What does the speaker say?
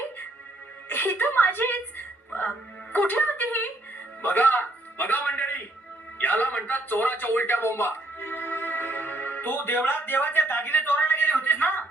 ही तर माझीच. कुठे होती ही? बघा बघा मंडळी, याला म्हणतात चोराच्या उलट्या बोंबा. तू देवळात देवाचे दागिने चोरायला गेली होतीस ना?